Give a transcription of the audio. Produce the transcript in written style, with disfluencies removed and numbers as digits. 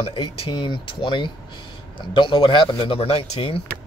18, 20. I don't know what happened to number 19.